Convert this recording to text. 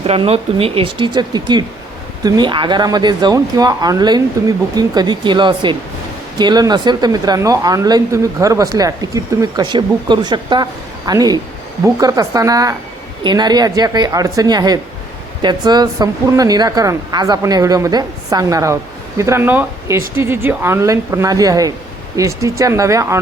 मित्रांनो, तुम्ही एसटीचं तिकीट तुम्ही आगारामध्ये जाऊन किंवा ऑनलाईन तुम्ही बुकिंग कधी केलं असेल, केलं नसेल तर मित्रांनो, ऑनलाईन तुम्ही घर बसल्या तिकीट तुम्ही कसे बुक करू शकता आणि बुक करत असताना येणाऱ्या ज्या काही अडचणी आहेत त्याचं संपूर्ण निराकरण आज आपण या व्हिडिओमध्ये सांगणार आहोत. मित्रांनो, एसटीची जी ऑनलाईन प्रणाली आहे, एसटीच्या नव्या.